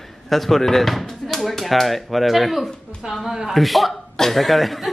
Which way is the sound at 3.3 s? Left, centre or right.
Centre.